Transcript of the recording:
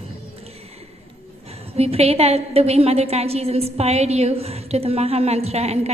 We pray that the way Mother Kanchi has inspired you to the Maha Mantra and